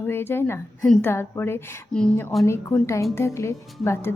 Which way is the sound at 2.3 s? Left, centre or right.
Centre.